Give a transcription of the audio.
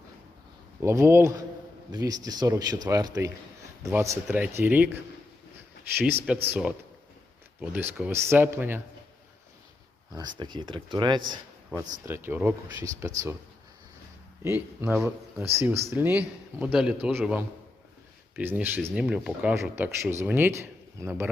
Ловол 244, 23 рік, 6500. Дводискове сцеплення. Ось такий тракторець 23 року, 6500. І на всі остальні моделі теж вам пізніше знімлю, покажу. Так що дзвоніть, набирайте.